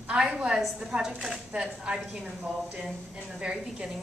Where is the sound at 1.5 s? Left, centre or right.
Right.